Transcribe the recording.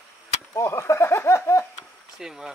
Oh. Sima.